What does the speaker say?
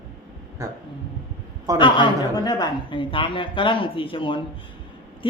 ครับ พอได้ เอา ไข่ เดี๋ยวก่อนเด้อบัดให้ถามเนี่ยกำลังสิชงน ท